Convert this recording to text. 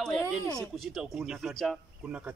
Ya deni si kushinda ukijificha. Kuna.